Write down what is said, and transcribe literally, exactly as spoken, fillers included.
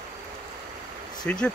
Siđite.